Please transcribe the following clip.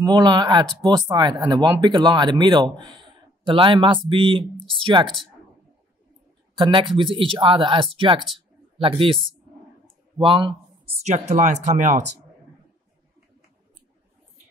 Small line at both sides and one big line at the middle. The line must be straight, connect with each other as straight, like this. One straight line is coming out.